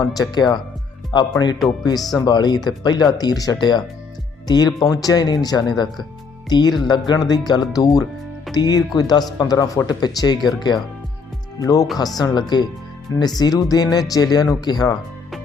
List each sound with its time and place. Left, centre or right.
0.0 s speech: centre